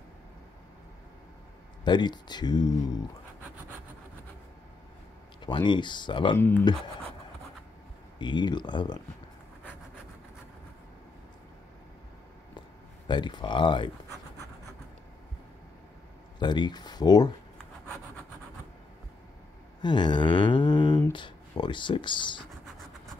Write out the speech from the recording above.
32, 27, 11, 35, 34, and 46.